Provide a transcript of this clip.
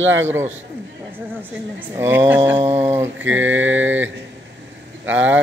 Milagros. Pues eso sí no sé. Ok. Ah,